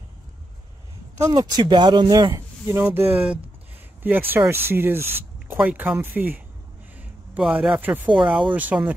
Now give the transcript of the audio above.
Doesn't look too bad on there. You know, the XR seat is quite comfy, but after 4 hours on the